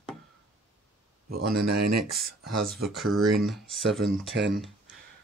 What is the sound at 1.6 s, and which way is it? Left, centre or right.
Speech, right.